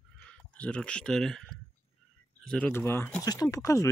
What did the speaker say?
04, 02. No coś tam pokazuje.